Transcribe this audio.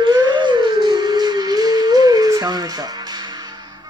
Siamo a metà.